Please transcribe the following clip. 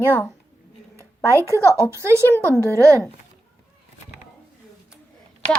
마이크가 없으신 분들은 자,